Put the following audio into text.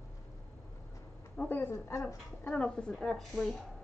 I don't think this is, I don't know if this is actually.